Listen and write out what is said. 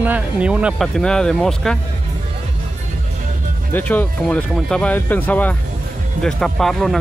Ni una patinada de mosca. De hecho, como les comentaba, él pensaba destaparlo en